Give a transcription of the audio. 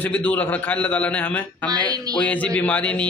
से भी दूर रख रखा है अल्लाह ताला ने हमें कोई ऐसी बीमारी नहीं।